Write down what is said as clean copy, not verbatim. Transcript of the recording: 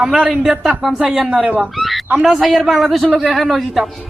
আমরা আর ইন্ডিয়াত থাকতাম চাইয়ার না রে বা, আমরা চাইয়ার বাংলাদেশর লগে এখান অই যিতাম।